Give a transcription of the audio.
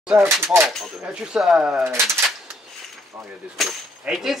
Sevastopol. At your side. All I gotta do is go. Hate this.